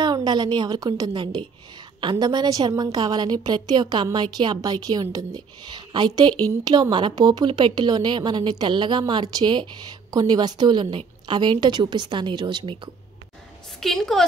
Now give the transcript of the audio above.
ఉండాలని ఎవరికి ఉంటుందండి? అందమైన చర్మం కావాలని ప్రతి ఒక్క అమ్మాయికి అబ్బాయికి ఉంటుంది. అయితే ఇంట్లో మన పోపుల పెట్టెలోనే మనల్ని తెల్లగా మార్చే కొన్ని వస్తువులు ఉన్నాయి. అవేంటో చూపిస్తాను ఈరోజు మీకు. స్కిన్.